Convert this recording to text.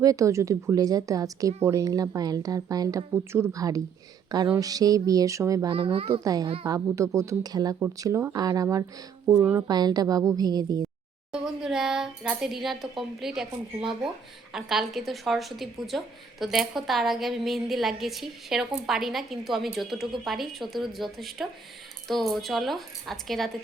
তো যদি ভুলে যায়, তো আজকেই পরে নিলাম পায়েলটা। আর পায়েলটা প্রচুর ভারী, কারণ সেই বিয়ের সময় বানানো তো তাই। আর বাবু তো প্রথম খেলা করছিল, আর আমার পুরনো পায়েলটা বাবু ভেঙে দিয়ে। তো বন্ধুরা, রাতে ডিনার তো কমপ্লিট, এখন ঘুমাবো। আর কালকে তো সরস্বতী পুজো, তো দেখো তার আগে আমি মেহেন্দি লাগিয়েছি। সেরকম পারি না, কিন্তু আমি যতটুকু পারি ততটুকু যথেষ্ট। তো চলো আজকে রাতে।